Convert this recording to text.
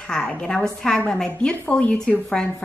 Tag, and I was tagged by my beautiful YouTube friend.